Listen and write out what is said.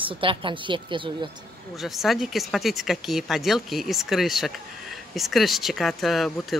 С утра конфетки жует. Уже в садике, смотрите, какие поделки из крышек. Из крышечек от бутылок.